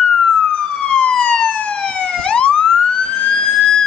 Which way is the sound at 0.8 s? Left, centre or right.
Left.